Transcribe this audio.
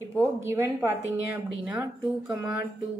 இப்போது கிவன் பார்த்தீங்க அப்படின்னா 2, 2.